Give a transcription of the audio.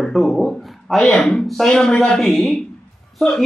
To Im sin omega t. So.